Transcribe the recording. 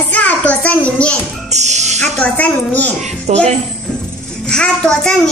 是他躲在里面，他躲在里面，躲在，他躲在里。